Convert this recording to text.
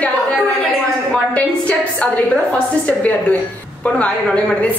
110 steps. அதுல இப்பதான் first step we are doing. பொண்ணு வாயை நுழைய மாட்டேங்குது.